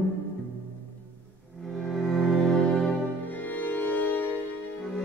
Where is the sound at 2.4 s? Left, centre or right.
Centre.